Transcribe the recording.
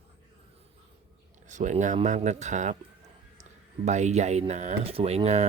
สวยงามมากนะครับ ใบใหญ่หนาสวยงาม